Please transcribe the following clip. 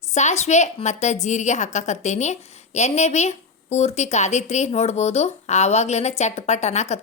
ಸಾಸಿವೆ ಮತ್ತು ಜೀರಿಗೆ ಹಾಕಾಕತ್ತೇನಿ. ಎಣ್ಣೆ ಭೀ ಪೂರ್ತಿ ಕಾದಿತ್ರಿ, ನೋಡ್ಬೋದು. ಆವಾಗ್ಲೇನ ಚಟ್ ಪಟ್.